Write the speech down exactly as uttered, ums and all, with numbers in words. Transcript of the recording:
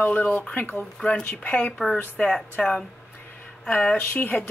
Little crinkled, grungy papers that um, uh, she had